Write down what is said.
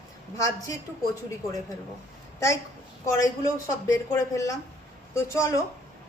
ভাবছি একটু কচুরি করে ফেলবো, তাই কড়াইগুলো সব বের করে ফেললাম। তো চলো।